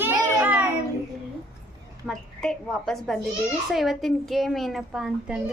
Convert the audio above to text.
ಮತ್ತೆ ವಾಪಸ್ ಬಂದಿದ್ದೀವಿ. ಸೊ ಇವತ್ತಿನ ಗೇಮ್ ಏನಪ್ಪ ಅಂತಂದರೆ.